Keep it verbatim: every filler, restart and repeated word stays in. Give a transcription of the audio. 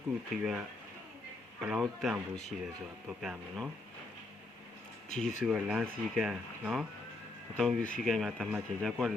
ကူတရွက်ဘယ်လောက်တန်ဖိုးရှိတယ်ဆိုတာပြောပြမယ်နော်။ G ဆိုတာလမ်းစည်းကမ်းနော်အသုံးပြုစည်းကမ်းများသတ်မှတ်ခြင်းရပ်ကွက်။